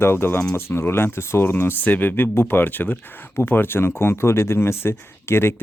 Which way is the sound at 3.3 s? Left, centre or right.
Left.